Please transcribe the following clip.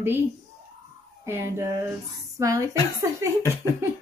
B. And a smiley face, I think.